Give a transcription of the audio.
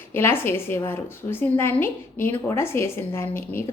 ఇలా చేసేవారు. చూసిన దాన్ని నేను కూడా చేసిన దాన్ని. మీకు.